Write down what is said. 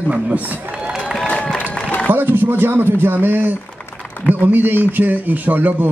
ممنون. حالا که شما جمعتون جمعه، به امید این که انشالله.